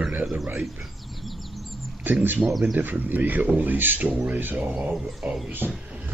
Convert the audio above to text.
Out the rape, things might have been different. You get all these stories, oh, I was